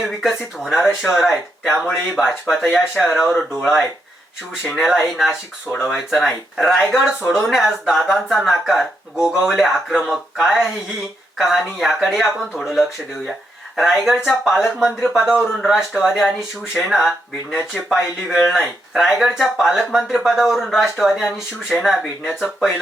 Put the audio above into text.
विकसित होणारं शहर आहे, त्यामुळे भाजपाचा या शहरावर डोळा आहे. शिवसेनेलाही नाशिक सोडवायचं नाही. रायगड सोडवण्यास दादांचा नाकार, गोगावले आक्रमक. काय आहे ही कहाणी, याकडे आपण थोडं लक्ष देऊया. रायगडच्या पालकमंत्री पदावरून राष्ट्रवादी आणि शिवसेना भिडण्याची पहिली वेळ नाही. रायगडच्या पालकमंत्री पदावरून राष्ट्रवादी आणि शिवसेना भिडण्याचं पहिलं.